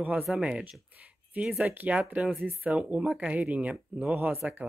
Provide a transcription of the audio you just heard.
Rosa médio. Fiz aqui a transição, uma carreirinha no rosa claro.